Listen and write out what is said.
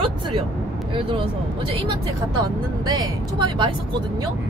떨어뜨려. 예를 들어서 어제 이마트에 갔다 왔는데 초밥이 맛있었거든요?